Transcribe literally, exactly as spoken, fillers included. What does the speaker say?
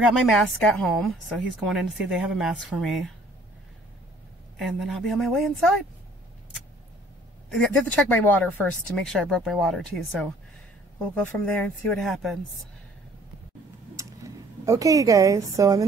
I got my mask at home, so he's going in to see if they have a mask for me. And then I'll be on my way inside. They have to check my water first to make sure I broke my water too, so we'll go from there and see what happens. Okay, you guys, so I'm in.